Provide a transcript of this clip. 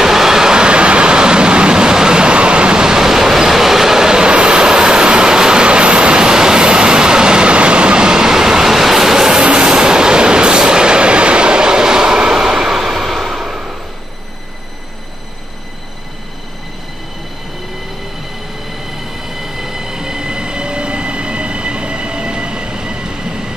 (no speech)